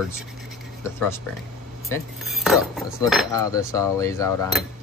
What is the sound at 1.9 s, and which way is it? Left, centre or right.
Cutlery, centre.